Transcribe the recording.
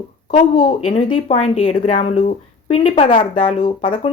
కొవ్వు 8.7 గ్రాములు, పిండి పదార్థాలు 11.